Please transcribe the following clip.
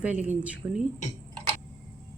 వెలిగించుకుని.